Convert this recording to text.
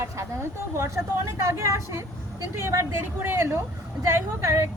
সাধারণত বর্ষা তো অনেক আগে আসে, কিন্তু এবার দেরি করে এলো। যাই হোক, আর।